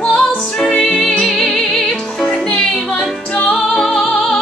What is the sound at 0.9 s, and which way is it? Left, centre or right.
Music, centre.